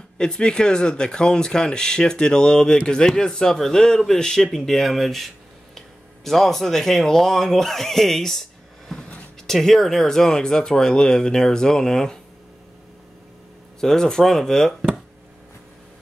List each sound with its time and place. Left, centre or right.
0.2 s speech: centre
13.7 s speech: centre